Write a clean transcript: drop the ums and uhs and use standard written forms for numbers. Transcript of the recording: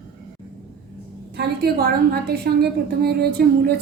থালিতে গরম ভাতের সঙ্গে প্রথমে রয়েছে মূলো।